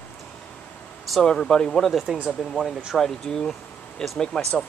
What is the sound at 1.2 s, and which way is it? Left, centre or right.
Speech, centre.